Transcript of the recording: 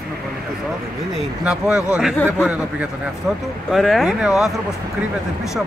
Πολύ αυτό. Είναι. Να πω εγώ, γιατί δεν μπορεί να το πει για τον εαυτό του. Ωραία. Είναι ο άνθρωπος που κρύβεται πίσω.